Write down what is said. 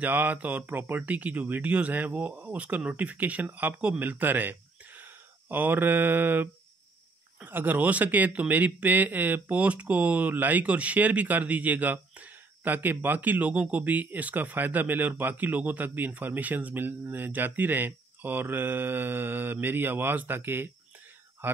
जात और प्रॉपर्टी की जो वीडियोस हैं वो उसका नोटिफिकेशन आपको मिलता रहे। और अगर हो सके तो मेरी पोस्ट को लाइक और शेयर भी कर दीजिएगा ताकि बाकी लोगों को भी इसका फ़ायदा मिले और बाकी लोगों तक भी इंफॉर्मेशन मिल जाती रहें और मेरी आवाज़ ताकि।